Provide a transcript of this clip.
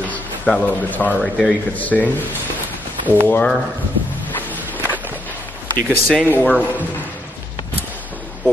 That little guitar right there, you could sing, or.